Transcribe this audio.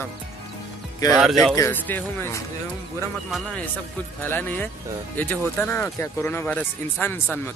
बाहर जाओ। Stay home, stay home, बुरा मत मानना, ये सब कुछ फैला नहीं है। ये जो होता है ना क्या कोरोना वायरस, इंसान इंसान में।